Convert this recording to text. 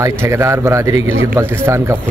आज ठेकेदार बरादरी गिलगित बल्तिस्तान का।